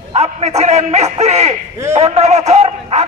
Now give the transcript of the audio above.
আপনি ছিলেন মিস্ত্রি 15 বছর।